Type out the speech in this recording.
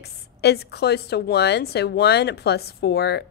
Is close to 1, so 1 plus 4